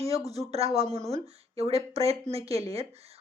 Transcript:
एकजूट राहावा म्हणून एवढे प्रयत्न केलेत.